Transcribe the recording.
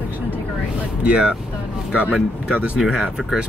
Take a right, like Yeah. Got this new hat for Christmas.